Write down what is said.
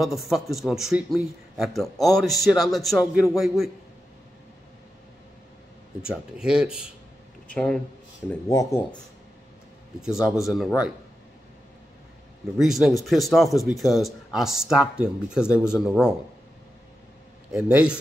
Motherfuckers gonna treat me after all the shit I let y'all get away with? They drop their heads, they turn, and they walk off because I was in the right. The reason they was pissed off was because I stopped them because they was in the wrong. And they